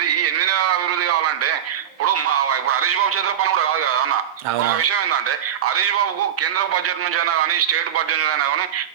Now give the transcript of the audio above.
ఈ 8 నెలల అభివృద్ధి కావాలంటే ఇప్పుడు హరీష్ బాబు చేతిలో పని కూడా కాదు కదా అన్న. ఒక విషయం ఏంటంటే హరీష్ బాబుకు కేంద్ర బడ్జెట్ నుంచి అయినా కానీ స్టేట్ బడ్జెట్ నుంచి అయినా కానీ.